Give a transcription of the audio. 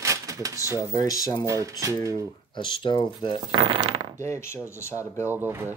It's very similar to a stove that Dave shows us how to build over at